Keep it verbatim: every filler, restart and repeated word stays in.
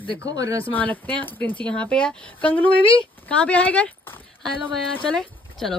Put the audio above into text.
देखो और सामान रखते हैं। प्रिंसी यहाँ पे है, कंगनू बेबी कहाँ पे आएगा? हेलो भैया, चले चलो।